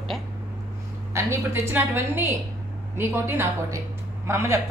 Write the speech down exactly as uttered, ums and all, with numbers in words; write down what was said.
అన్నీ ఇప్పుడు తెచ్చినటువన్నీ నీకోటి నాకోటి. మా అమ్మ చెప్తా.